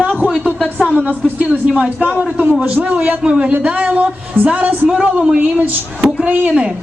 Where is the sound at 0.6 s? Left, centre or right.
Left.